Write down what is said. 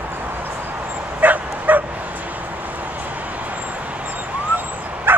(no speech)